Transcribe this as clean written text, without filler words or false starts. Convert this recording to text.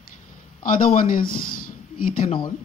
Other one is ethanol.